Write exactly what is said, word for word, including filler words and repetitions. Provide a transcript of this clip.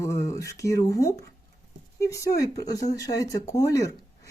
шкіру губ, і все, і залишається колір.